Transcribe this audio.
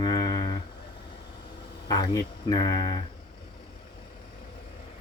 Pangit na.